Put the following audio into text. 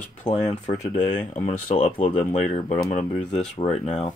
Planned for today. I'm going to still upload them later, but I'm going to do this right now.